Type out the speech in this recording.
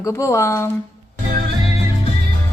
പോവാം.